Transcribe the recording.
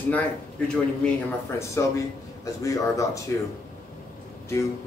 Tonight, you're joining me and my friend Selbi as we are about to do